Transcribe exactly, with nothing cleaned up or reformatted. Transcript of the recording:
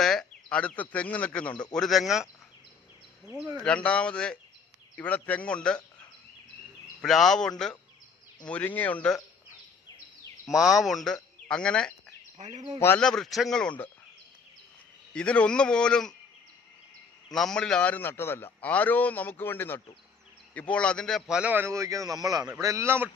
അടുത്ത് തെങ്ങ് നിൽക്കുന്നുണ്ട്. ഒരു തെങ്ങ്, രണ്ടാമത് ഇവിടെ തെങ്ങുണ്ട്, പ്ലാവുണ്ട്, മുരിങ്ങയുണ്ട്, മാവുണ്ട്, അങ്ങനെ പല വൃക്ഷങ്ങളുണ്ട്. ഇതിലൊന്നു പോലും നമ്മളിൽ ആരും നട്ടതല്ല, ആരോ നമുക്ക് വേണ്ടി നട്ടു. ഇപ്പോൾ അതിന്റെ ഫലം അനുഭവിക്കുന്നത് നമ്മളാണ്. ഇവിടെ എല്ലാം.